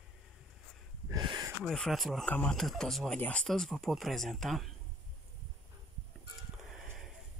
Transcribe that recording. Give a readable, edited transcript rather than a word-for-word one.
Băi, fraților, cam atât pe ziua de astăzi vă pot prezenta.